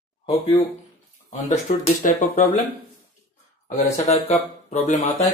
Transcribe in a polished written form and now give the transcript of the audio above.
Hope you understood this type of problem. अगर ऐसा type का प्रॉब्लम आता है।